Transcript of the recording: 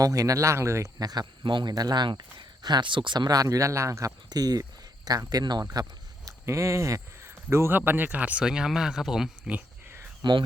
มองเห็นด้านล่างเลยนะครับ มองเห็นด้านล่าง หาดสุขสำราญอยู่ด้านล่างครับ ที่กลางเต็นท์นอนครับ นี่ดูครับบรรยากาศสวยงามมากครับผมนี่ มอง